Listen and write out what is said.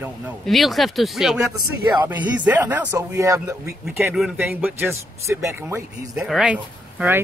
Don't know. We'll have to see. Yeah, we have to see. Yeah, I mean, he's there now, so we can't do anything but just sit back and wait. He's there. Right. So. Right.